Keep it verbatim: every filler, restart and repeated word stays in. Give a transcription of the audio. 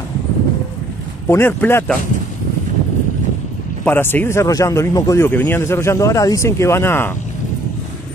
poner plata para seguir desarrollando el mismo código que venían desarrollando, ahora dicen que van a